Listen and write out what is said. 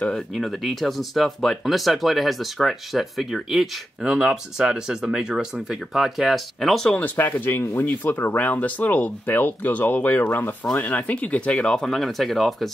you know, the details and stuff. But on this side plate, it has the Scratch That Figure Itch, and on the opposite side, it says the Major Wrestling Figure Podcast. And also on this packaging, when you flip it around, this little belt goes all the way around the front, and I think you could take it off. I'm not going to take it off because